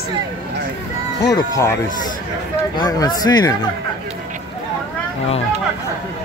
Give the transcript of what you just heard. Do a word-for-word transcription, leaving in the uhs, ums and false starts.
Porta potties. I haven't seen any. Uh,